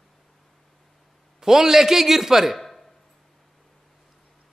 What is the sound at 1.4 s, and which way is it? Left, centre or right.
A man's voice, centre.